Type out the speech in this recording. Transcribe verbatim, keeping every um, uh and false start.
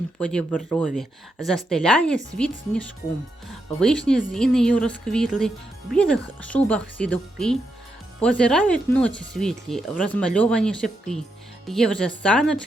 По діброві застеляє світ сніжком. Вишні з інею розквітли, в білих шубах всі дубки, позирають ночі світлі в розмальовані шибки. Є вже саночки.